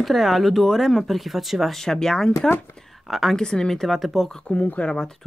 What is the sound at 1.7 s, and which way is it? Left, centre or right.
Speech, centre.